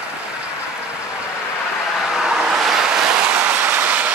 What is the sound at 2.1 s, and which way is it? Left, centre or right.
Vehicle, centre.